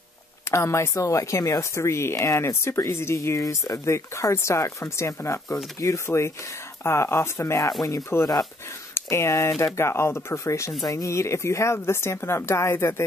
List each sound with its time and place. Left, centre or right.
0.5 s speech: left